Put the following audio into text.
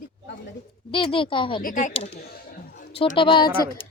दे दे, काय व्हायला? काय करत नाही. छोट्या बाळाचं.